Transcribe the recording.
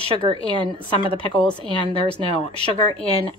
Sugar in some of the pickles, and there's no sugar in